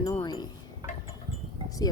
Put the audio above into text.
น้อย